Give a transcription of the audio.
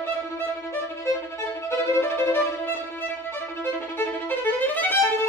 (no speech)